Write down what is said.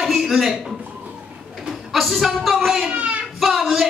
Ahih leh a sisan tawh lei in van le